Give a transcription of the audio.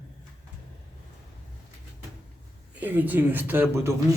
I widzimy stare budownictwo.